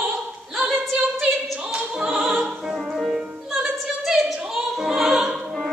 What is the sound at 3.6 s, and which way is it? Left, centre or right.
Opera, centre.